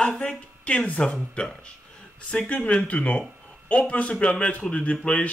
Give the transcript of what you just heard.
Avec quels avantages? C'est que maintenant, on peut se permettre de déployer.